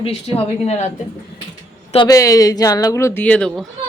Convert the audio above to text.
বৃষ্টি হবে কিনা রাতে, তবে এই জানলাগুলো দিয়ে দেবো।